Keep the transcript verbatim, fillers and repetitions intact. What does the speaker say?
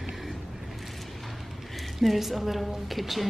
There's a little kitchen.